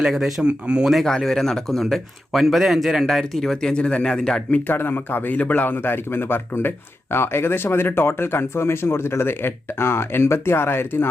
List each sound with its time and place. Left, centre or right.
0.0 s speech: centre
0.4 s speech: centre
1.0 s speech: centre
4.7 s a man's voice: left
5.7 s speech: left